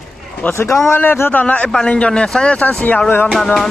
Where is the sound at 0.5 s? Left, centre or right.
Left.